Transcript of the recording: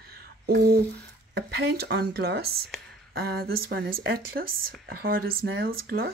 Or a paint on gloss. This one is Atlas, Hard as Nails gloss.